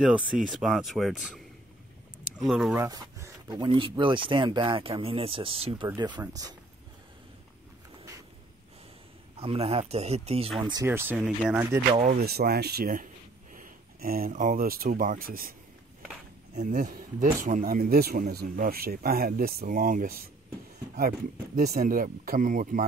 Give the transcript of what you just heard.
Still see spots where it's a little rough, but when you really stand back, I mean, it's a super difference. I'm gonna have to hit these ones here soon again. I did all this last year and all those toolboxes. And this one, I mean, this one is in rough shape. I had this the longest. This ended up coming with my